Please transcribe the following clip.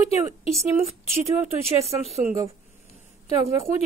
И сниму четвертую часть Самсунгов. Так, заходим.